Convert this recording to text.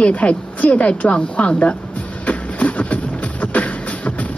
借贷状况的。